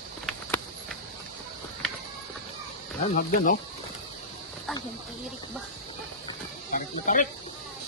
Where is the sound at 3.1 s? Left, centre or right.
Left.